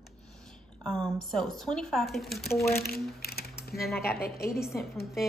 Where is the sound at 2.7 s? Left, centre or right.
Left.